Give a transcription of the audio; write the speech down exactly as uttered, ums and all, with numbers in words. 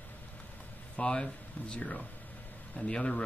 five, zero. And the other row.